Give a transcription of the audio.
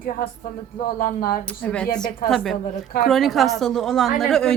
Hastalıklı olanlar, işte diyabet hastaları, kalp Kronik hastalığı olanlara.